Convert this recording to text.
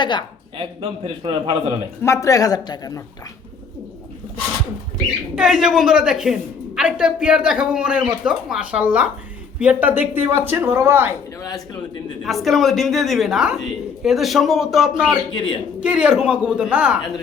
টাকা। একদম ফ্রেশ, কোনো ফাড়া ছাড়া নাই। মাত্র 1000 টাকা নটটা। এই যে বন্ধুরা দেখেন, আরেকটা পেয়ার দেখাবো মনের মতো, মাশাল্লাহ। পেয়ারটা দেখতেই পাচ্ছেন বড় ভাই। এটা আমরা আজকের মধ্যে ডিম দিয়ে দেবো। আজকাল আমাদের ডিম দিয়ে দিবে না? জি। এদের সম্ভবত আপনার কেরিয়ার। কেরিয়ার হুমা কবুতর না?